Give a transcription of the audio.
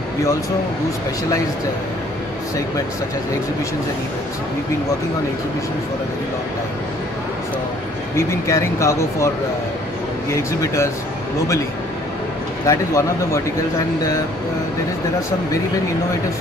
We also do specialized segments such as exhibitions and events. We've been working on exhibitions for a very long time. So we've been carrying cargo for the exhibitors globally. That is one of the verticals, and there are some very, very innovative.